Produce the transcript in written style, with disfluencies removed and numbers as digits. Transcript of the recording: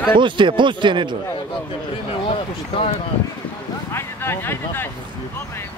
Pusti je, Nidžo. Ajde dalje, ajde dalje.